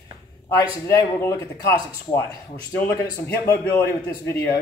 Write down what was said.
All right, so today we're gonna look at the Cossack squat. We're still looking at some hip mobility with this video.